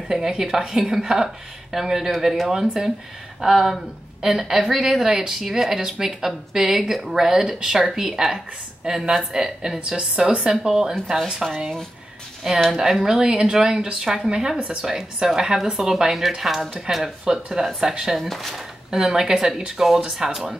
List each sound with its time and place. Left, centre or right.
0.1 s a woman's voice: centre
12.7 s a woman's voice: centre
16.9 s a woman's voice: centre
18.1 s speech: centre
18.9 s a woman's voice: centre